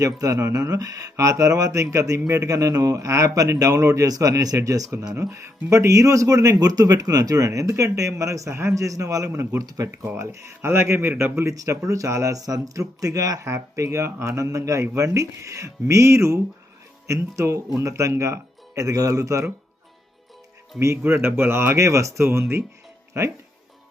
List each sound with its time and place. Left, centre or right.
0.0 s speech: right
20.7 s speech: right